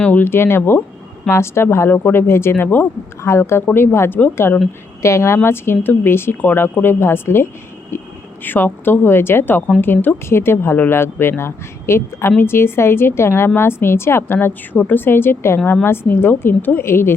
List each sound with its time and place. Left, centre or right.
0.0 s a woman's voice: left
5.0 s a woman's voice: left
8.4 s a woman's voice: left